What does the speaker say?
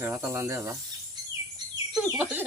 হাতালান দেয়া যা।